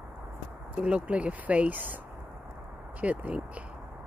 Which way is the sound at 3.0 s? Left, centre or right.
Centre.